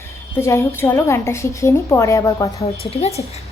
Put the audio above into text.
তো যাই হোক, চলো গানটা শিখিয়ে নিই, পরে আবার কথা হচ্ছে, ঠিক আছে?